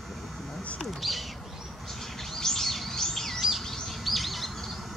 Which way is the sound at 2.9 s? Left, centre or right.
Centre.